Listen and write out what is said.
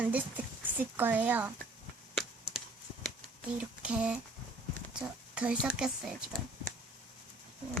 안 됐을 거예요. 네, 이렇게 덜 섞였어요, 지금.